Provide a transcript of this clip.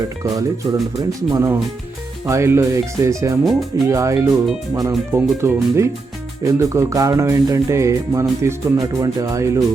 పెట్టుకోవాలి. చూడండి ఫ్రెండ్స్, మనం ఆయిల్లో ఎగ్స్ వేసాము. ఈ ఆయిల్ మనం పొంగుతూ ఉంది. ఎందుకు కారణం ఏంటంటే మనం తీసుకున్నటువంటి ఆయిల్.